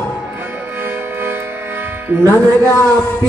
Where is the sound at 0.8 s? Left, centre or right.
Right.